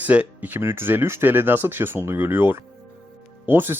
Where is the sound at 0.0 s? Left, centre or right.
Right.